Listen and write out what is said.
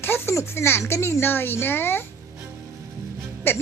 แค่สนุกสนานกันหน่อยๆนะ แบบ